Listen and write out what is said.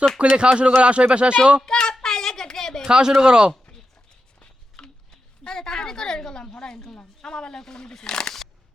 চোখ খুলে খাওয়া শুরু করো, আসো এই পাশে আসো, খাওয়া শুরু করো। তাড়াতাড়ি করে করলাম, হরাইন করলাম, আমার বেলা করলাম কিছু।